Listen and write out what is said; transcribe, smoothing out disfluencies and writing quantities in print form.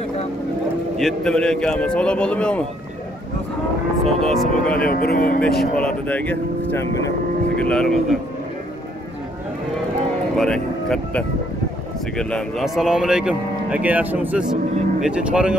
7 million kami. Savdo bo'ldimi yo'qmi? Savdosi bo'lgani yo'q. 1.15 holatidagi ixchamgina sigirlarimizdan. Qarang, katta sigirlarimiz. Assalomu alaykum. Aka, yaxshimisiz? Nechinchi qoringa?